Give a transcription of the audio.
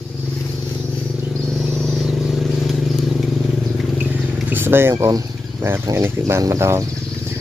សួស្តីបងប្អូន បាទ ថ្ងៃនេះគឺបានមកដល់